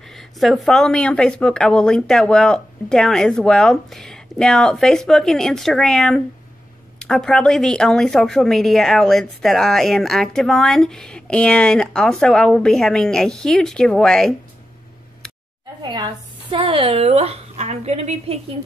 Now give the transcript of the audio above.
So follow me on Facebook. I will link that well down as well. Now, Facebook and Instagram are probably the only social media outlets that I am active on. And also, I will be having a huge giveaway. Okay, guys, so I'm going to be picking